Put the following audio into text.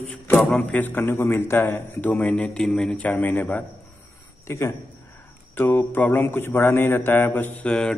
Problem face करने को मिलता है 2 महीने, 3 महीने, 4 महीने बाद, ठीक है। तो प्रॉब्लम कुछ बड़ा नहीं रहता है, बस।